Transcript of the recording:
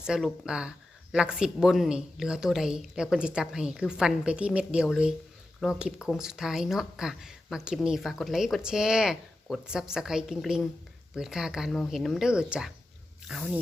สรุป หลักสิบบนนี่เหลือตัวใด แล้วเพิ่นจะจับให้คือฟันไปที่เม็ดเดียวเลย รอคลิปโค้งสุดท้ายเนาะค่ะ มาคลิปนี้ฝากกดไลค์กดแชร์ กด Subscribe กริ๊งๆ เปิดค่าการมองเห็นน้ำเด้อจ้ะ เอานี่